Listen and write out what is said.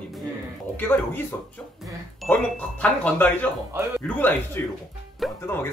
어깨가 여기 있었죠? 거의 뭐 반 건달이죠 뭐. 아유. 이러고 다니시죠 이러고. 뜯어먹겠습니다.